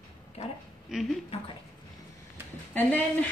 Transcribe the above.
Got it? Mm-hmm. Okay. And then